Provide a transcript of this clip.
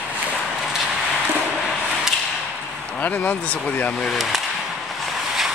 あれなんでそこでやめる。